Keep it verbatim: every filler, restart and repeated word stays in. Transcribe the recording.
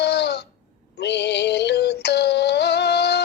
మేలుతో.